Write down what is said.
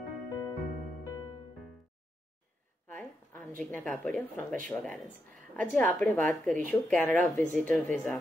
Hi, I'm Jigna Kapadia from Vishwa Guidance. આજે આપણે વાત કરીશું Canada visitor visa.